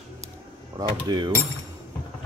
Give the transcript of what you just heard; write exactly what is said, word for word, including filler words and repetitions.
What I'll do